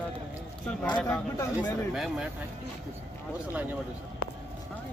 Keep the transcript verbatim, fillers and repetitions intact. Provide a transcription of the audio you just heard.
Sir, mat ಹಾಕ್ಬಿಟ್ಟು ಅದ್ರ ಮೇಲೆ ಮ್ಯಾಗ ಮ್ಯಾಟ್ ಹಾಕಿ ಇಡ್ತೀವಿ ಸರ್. ಹೋದ್ ಸಲ ಹಂಗೆ ಮಾಡಿವಿ ಸರ್.